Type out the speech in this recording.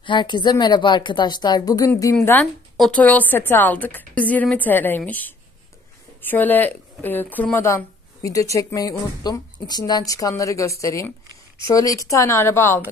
Herkese merhaba arkadaşlar. Bugün BİM'den otoyol seti aldık. 120 TL'ymiş. Şöyle kurmadan video çekmeyi unuttum. İçinden çıkanları göstereyim. Şöyle iki tane araba aldık.